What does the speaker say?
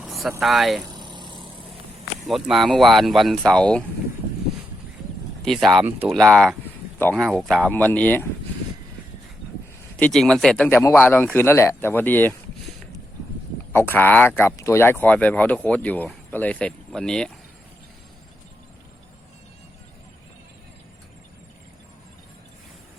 สไตล์ รถมาเมื่อวานวันเสาร์ ที่3 ตุลา 2563 วันนี้ ที่จริงมันเสร็จตั้งแต่เมื่อวานตอนคืนแล้วแหละ แต่พอดี เอาขากับตัวย้ายคอยไป powder coat อยู่ ก็เลยเสร็จวันนี้